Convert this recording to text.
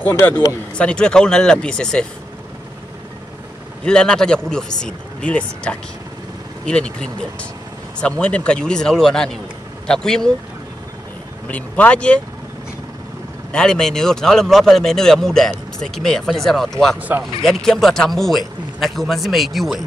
Kuombea dua. Sasa nitoe kauli na lile la PSSF. Lile anataja kurudi ofisini, lile sitaki. Ile ni green belt. Sasa muende mkajiulize na ule wa nani yule. Takwimu mlimpaje na yale maeneo yote na wale mliowapa yale maeneo ya muda yale. Mstahiki Meya, fanya ziara na watu wako. Yaani kila mtu atambue na Kigoma nzima ijue.